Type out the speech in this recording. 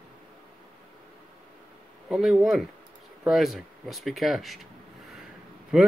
Only one. Surprising. Must be cached. But